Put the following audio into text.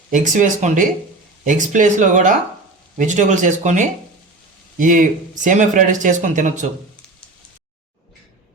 Eggs వేసుకోండి. Eggs ప్లేస్లో కూడా వెజిటేబుల్స్ వేసుకొని ఈ సేమియా ఫ్రైడ్ రైస్ చేసుకొని తినొచ్చు.